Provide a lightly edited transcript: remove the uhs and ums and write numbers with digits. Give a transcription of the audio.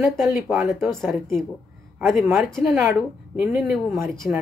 తల్లి పాలతో సరితీగు. అది మరిచిన నాడు నిన్ను నువ్వు మరిచినట్టు.